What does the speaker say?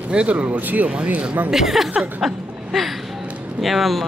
Mételo al bolsillo, más bien, el mango. Ya vamos.